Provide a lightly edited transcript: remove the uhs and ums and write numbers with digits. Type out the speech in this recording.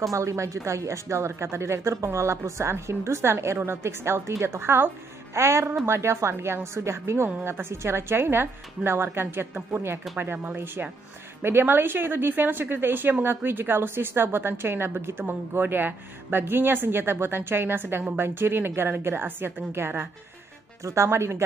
5 juta US dollar, kata Direktur Pengelola Perusahaan Hindustan Aeronautics Ltd atau HAL, R. Madhavan, yang sudah bingung mengatasi cara China menawarkan jet tempurnya kepada Malaysia. Media Malaysia itu Defense Security Asia mengakui jika alutsista buatan China begitu menggoda. Baginya senjata buatan China sedang membanjiri negara-negara Asia Tenggara, terutama di negara